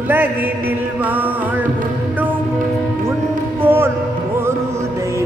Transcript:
உலகினில் வாழ்வுண்டோ உன் போல் ஒரு.